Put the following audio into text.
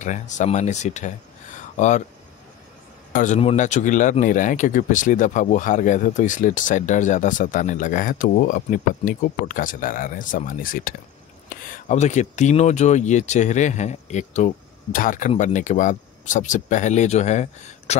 रहे हैं, सामान्य सीट है। और अर्जुन मुंडा चूंकि लड़ नहीं रहे हैं क्योंकि पिछली दफ़ा वो हार गए थे, तो इसलिए शायद डर ज़्यादा सताने लगा है, तो वो अपनी पत्नी को पोटका से लड़ा रहे हैं, सामान्य सीट है। अब देखिए तीनों जो ये चेहरे हैं, एक तो झारखंड बनने के बाद सबसे पहले जो है।